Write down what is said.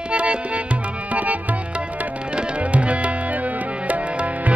(no speech)